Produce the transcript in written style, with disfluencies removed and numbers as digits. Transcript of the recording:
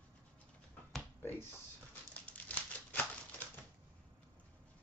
Base.